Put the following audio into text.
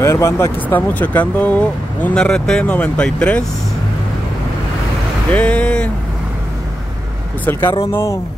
A ver, banda, aquí estamos checando un RT93 que pues el carro no.